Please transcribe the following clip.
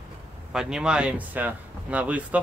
Поднимаемся на выставку.